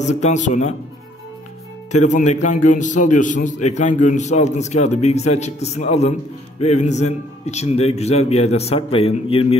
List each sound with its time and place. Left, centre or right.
0.0 s a man's voice: left
1.9 s a man's voice: left